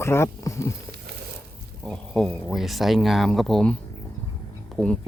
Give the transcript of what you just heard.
ครับ โอ้โหไซส์งามครับผม พุง